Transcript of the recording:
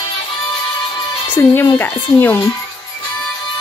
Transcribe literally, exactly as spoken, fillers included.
Senyum, Kak, senyum.